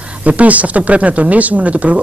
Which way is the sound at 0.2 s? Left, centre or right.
Right.